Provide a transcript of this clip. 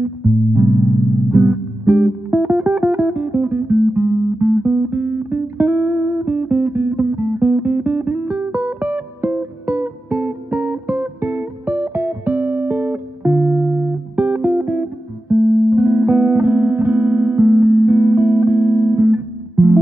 (no speech)